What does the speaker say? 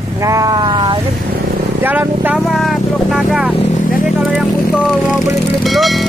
Nah, ini jalan utama Teluknaga. Jadi kalau yang butuh mau beli-beli belut,